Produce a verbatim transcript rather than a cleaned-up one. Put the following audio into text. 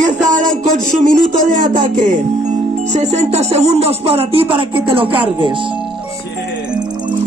Empieza Alan con su minuto de ataque. sesenta segundos para ti para que te lo cargues.